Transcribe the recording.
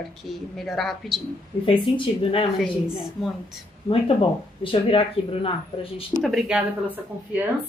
Que melhora rapidinho. E fez sentido, né, Amandinha? Fez, muito. Muito bom. Deixa eu virar aqui, Bruna, pra gente. Muito obrigada pela sua confiança.